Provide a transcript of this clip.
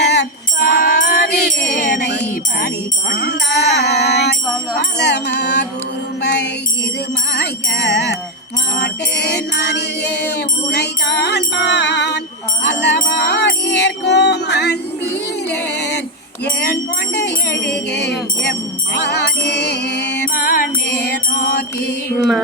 பாவியேனை பணி கொண்டாய். பலமா குறும்பை இது மாய்க்க மாட்டேன் மணியே உனை காண்பான் அல்லவா நீர்க்கும் அன்பிலேன் ஏன் கொண்டு எழுகேன் எம்மானே. நேர் நோக்கி.